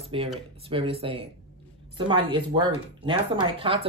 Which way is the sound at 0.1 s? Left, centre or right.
Centre.